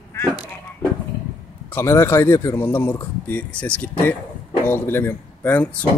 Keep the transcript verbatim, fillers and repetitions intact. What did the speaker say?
Kamera kaydı yapıyorum ondan moruk. Bir ses gitti. Ne oldu bilemiyorum. Ben son